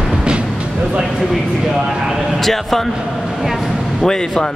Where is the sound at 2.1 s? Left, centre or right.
Centre.